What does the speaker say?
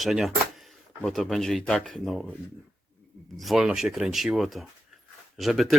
Bo to będzie i tak no, wolno się kręciło, to żeby tylko.